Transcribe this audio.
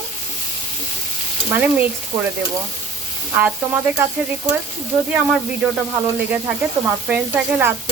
মানে মিক্সড করে দেব। আর তোমাদের কাছে রিকোয়েস্ট, যদি আমার ভিডিওটা ভালো লেগে থাকে তোমার ফ্রেন্ড সার্কেল, আত্মীয়।